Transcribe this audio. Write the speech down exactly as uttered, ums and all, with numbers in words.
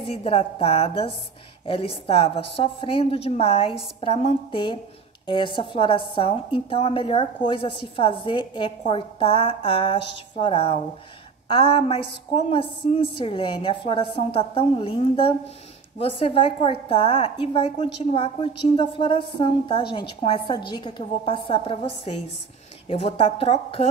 Desidratadas, ela estava sofrendo demais para manter essa floração. Então, a melhor coisa a se fazer é cortar a haste floral. Ah, mas como assim, Sirlene? A floração tá tão linda. Você vai cortar e vai continuar curtindo a floração, tá, gente? Com essa dica que eu vou passar pra vocês. Eu vou tá trocando.